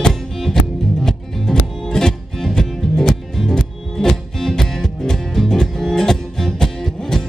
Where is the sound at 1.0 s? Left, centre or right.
Centre.